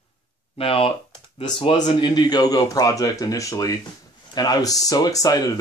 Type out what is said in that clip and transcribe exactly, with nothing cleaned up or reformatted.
Now, this was an Indiegogo project initially, and I was so excited.